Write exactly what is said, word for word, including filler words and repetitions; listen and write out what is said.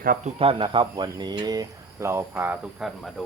ครับทุกท่านนะครับ วันนี้เราพาทุกท่านมาดู